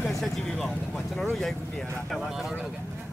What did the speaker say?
ဆက်ကြည့်ပေးပါဦး။ဟိုကျွန်တော်တို့ရိုက်ကူးနေရတာပါကျွန်တော်တို့။